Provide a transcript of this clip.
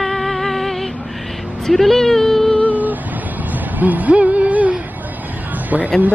Toodaloo. We're in the